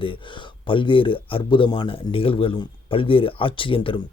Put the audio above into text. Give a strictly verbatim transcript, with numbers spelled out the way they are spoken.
பல்வேறு அற்புதமான நிகழ்வுகளும் பல்வேறு ஆச்சரியம் தரும்.